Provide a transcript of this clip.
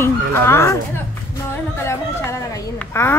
El adobo. No, es lo que le vamos a echar a la gallina. Ah.